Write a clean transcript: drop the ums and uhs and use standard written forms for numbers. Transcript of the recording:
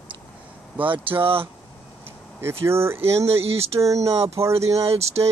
But if you're in the eastern part of the United States,